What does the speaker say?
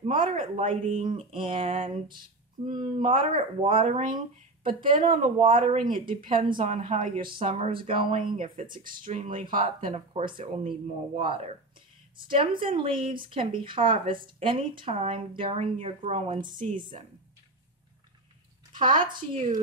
Moderate lighting and moderate watering. But then on the watering, it depends on how your summer's going. If it's extremely hot, then of course it will need more water. Stems and leaves can be harvested anytime during your growing season. Parts used.